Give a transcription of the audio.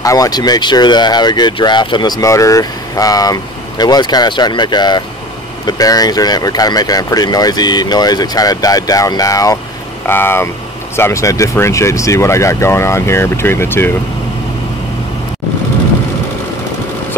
I want to make sure that I have a good draft on this motor. It was kind of starting to make the bearings in it were kind of making a pretty noisy noise. It kind of died down now. So I'm just going to differentiate to see what I got going on here between the two. So